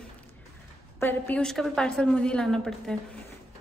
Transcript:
पर पीयूष का भी पार्सल मुझे ही लाना पड़ता है।